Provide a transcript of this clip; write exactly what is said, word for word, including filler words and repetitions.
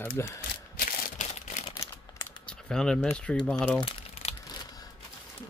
I found a mystery bottle.